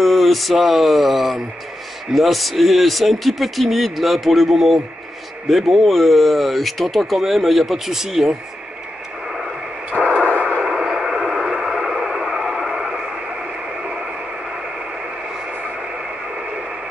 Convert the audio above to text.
Ça, là, c'est un petit peu timide là pour le moment. Mais bon, je t'entends quand même, il n'y a pas de souci, hein.